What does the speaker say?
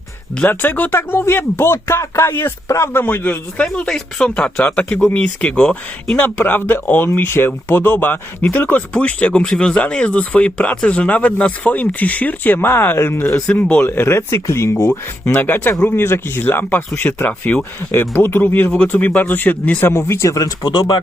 Dlaczego tak mówię? Bo taka jest prawda, moi drodzy. Dostałem tutaj sprzątacza, takiego miejskiego i naprawdę on mi się podoba. Nie tylko spójrzcie, jak on przywiązany jest do swojej pracy, że nawet na swoim t-shircie ma symbol recyklingu. Na gaciach również jakiś lampas tu się trafił. But również w ogóle, co mi bardzo się niesamowicie wręcz podoba.